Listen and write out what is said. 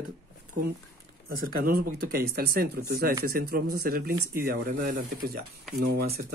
Acercándonos un poquito, que ahí está el centro. Entonces a ese centro vamos a hacer el blinks y de ahora en adelante pues ya no va a ser.